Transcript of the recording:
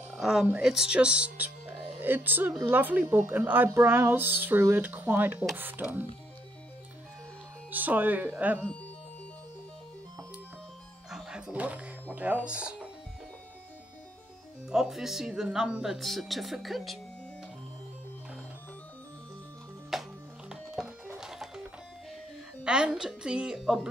It's a lovely book, and I browse through it quite often. So I'll have a look. What else? Obviously the numbered certificate. And the